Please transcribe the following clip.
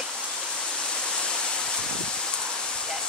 Yes.